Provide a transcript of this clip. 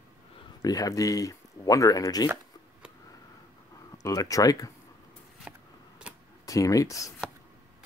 We have the Wonder Energy, Electrike, Teammates.